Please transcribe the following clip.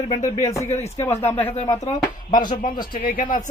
ব্র্যান্ডের BLC escape আছে, দাম রাখা যাবে মাত্র 1250 টাকা। এখানে আছে।